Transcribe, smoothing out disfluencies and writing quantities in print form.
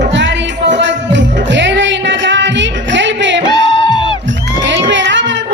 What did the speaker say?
జారిపోవద్దు, ఏదైనా గాని గెలిపే. గెలిపేరా.